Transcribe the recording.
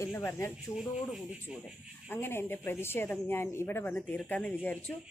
എന്ന് പറഞ്ഞാൽ ചൂടോടുകൂടി ചൂട്. അങ്ങനെ എന്റെ പ്രതിഷേധം ഞാൻ ഇവിടെ വന്ന് തീർക്കാമെന്ന് വിചാരിച്ചു.